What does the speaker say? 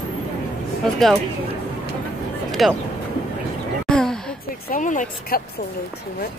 Let's go. Let's go. Looks like someone likes cups a little too much.